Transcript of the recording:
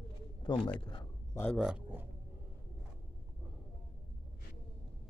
Filmmaker, biographical.